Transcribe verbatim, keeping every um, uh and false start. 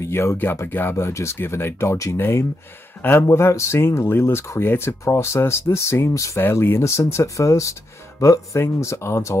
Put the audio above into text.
Yo Gabba Gabba just given a dodgy name, and without seeing Leela's creative process, this seems fairly innocent at first, but things aren't